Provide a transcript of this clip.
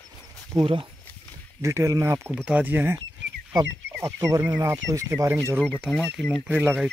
पूरा डिटेल में आपको बता दिया है। अब अक्टूबर में मैं आपको इसके बारे में ज़रूर बताऊंगा कि मूंगफली लगाई।